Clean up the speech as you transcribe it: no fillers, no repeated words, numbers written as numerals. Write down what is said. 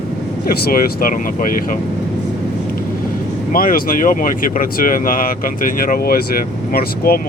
І в свою сторону поїхав. Маю знайомого, який працює на контейнеровозі морському.